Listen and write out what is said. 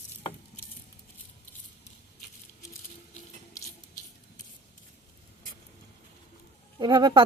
এভাবে।